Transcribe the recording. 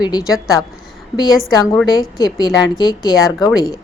PD Jagtap, BS Gangurde, KP Landge, KR Gawali.